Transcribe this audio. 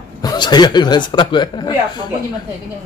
자기가 그냥 사라고 해. 왜 아프게? 어머님한테 그냥.